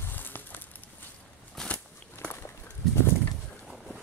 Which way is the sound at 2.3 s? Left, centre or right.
Left.